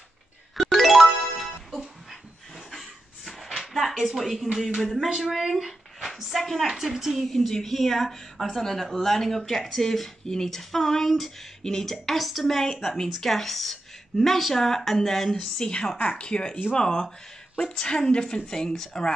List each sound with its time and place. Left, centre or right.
0.6 s music: centre
1.7 s a sound: centre
4.2 s speech: centre
6.7 s a woman's voice: centre
7.2 s speech: centre
12.8 s speech: centre
13.1 s speech: centre
15.3 s speech: centre
17.6 s speech: centre